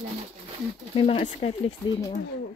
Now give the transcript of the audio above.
May mga Skyflakes din eh. Oh.